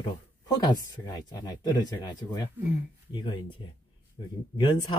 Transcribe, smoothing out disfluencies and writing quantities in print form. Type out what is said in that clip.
허가스가 있잖아요. 떨어져 가지고요. 이거 이제 여기 면사.